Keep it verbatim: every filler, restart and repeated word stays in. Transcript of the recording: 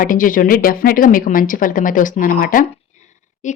పాటించి చూడండి, డెఫినెట్గా మీకు మంచి ఫలితం అయితే వస్తుందన్నమాట. ఈ